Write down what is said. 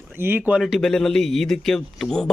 ಈ ಕ್ವಾಲಿಟಿ ಬೆಲೆನಲ್ಲಿ ಇದಕ್ಕೆ ತುಂಬ.